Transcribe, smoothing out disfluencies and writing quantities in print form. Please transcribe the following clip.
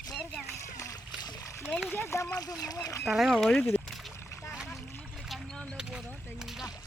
தலைவன் ஒழுகுது.